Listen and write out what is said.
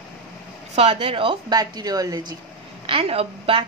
Father of bacteriology. And